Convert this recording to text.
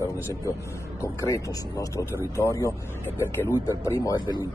Un esempio concreto sul nostro territorio è perché lui per primo ebbe